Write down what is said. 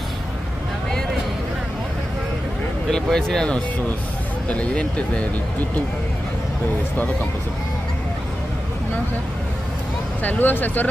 A ver, ¿Qué le puede decir a nuestros televidentes del YouTube de Estuardo Campuzano? No sé. Saludos a Estuardo.